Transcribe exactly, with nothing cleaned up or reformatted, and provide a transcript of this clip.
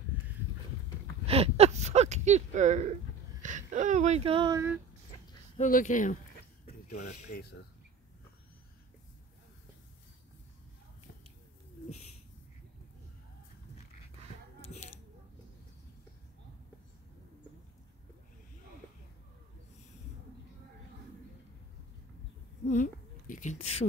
That fucking hurt. Oh my god. Oh, look at him. He's doing his paces. Mm-hmm. You can swim.